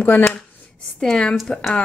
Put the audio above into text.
I'm gonna stamp